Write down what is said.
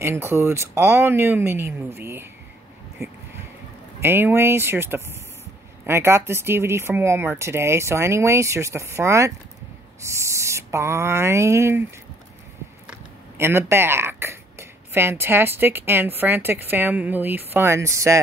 Includes all new minimovie. Anyways, here's the... And I got this DVD from Walmart today. So anyways, here's the front, spine, and the back. Fantastic and Frantic Family Fun says.